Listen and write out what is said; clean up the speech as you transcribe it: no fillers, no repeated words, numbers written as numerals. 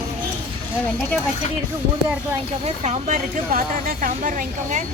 வெண்டைக்காய் பச்சடி இருக்குது, ஊறுகாய் இருக்குது, வாங்கிக்கோங்க. சாம்பார் இருக்குது, பாத்திரம் தான் சாம்பார் வாங்கிக்கோங்க.